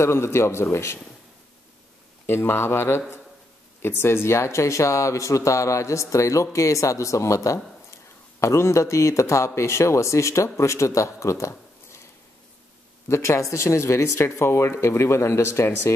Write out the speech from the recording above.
Arundhati observation. In Mahabharata, it says, Ya chaisha vishruta rajas trailokye sadhu sammata Arundhati tathapesha vasishta prushtata kruta. The translation is very straightforward. Everyone understands it.